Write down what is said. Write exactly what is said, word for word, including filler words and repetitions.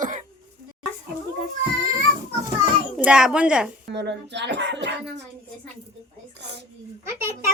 যা বোন যা।